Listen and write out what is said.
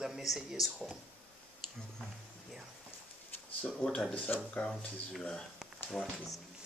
The messages home. Okay. Yeah. So what are the sub-counties you are working with?